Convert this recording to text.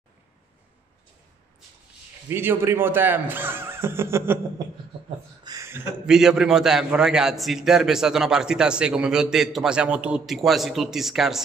Video primo tempo. Video primo tempo, ragazzi. Il derby è stata una partita a sé, come vi ho detto, ma siamo tutti, quasi tutti scarsi.